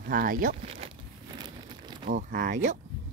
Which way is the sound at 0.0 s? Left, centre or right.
Right.